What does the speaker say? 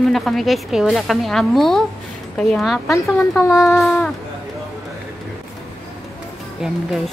Muna kami guys, kaya wala kami amo. Kaya pansamantala. Yan guys.